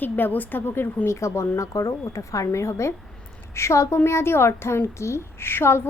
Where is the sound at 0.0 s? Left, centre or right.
Left.